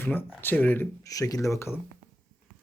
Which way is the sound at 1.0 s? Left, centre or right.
Left.